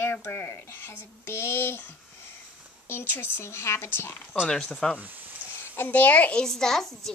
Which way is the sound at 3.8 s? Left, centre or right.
Left.